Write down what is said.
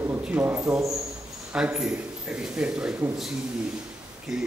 Continuato anche rispetto ai consigli che